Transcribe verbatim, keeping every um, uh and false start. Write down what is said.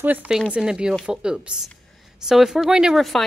With things in the beautiful oops. So if we're going to refine